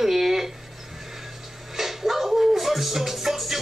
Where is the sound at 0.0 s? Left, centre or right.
Centre.